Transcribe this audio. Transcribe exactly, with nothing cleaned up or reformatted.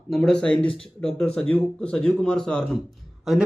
നമ്മുടെ scientist doctor Sajeev Sajeev Kumar സാറിനും അതിന്റെ.